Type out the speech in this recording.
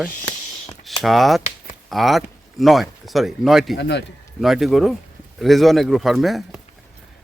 7, 8, 9, sorry 9টি। 9টি। 9টি গরু Rezwan agro ফার্মে।